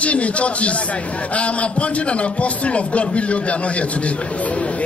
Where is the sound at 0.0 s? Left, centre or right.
Left.